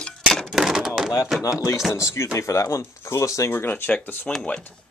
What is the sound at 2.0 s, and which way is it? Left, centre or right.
Speech, left.